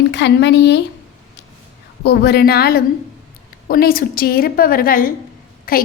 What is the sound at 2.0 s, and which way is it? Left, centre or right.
A woman's voice, left.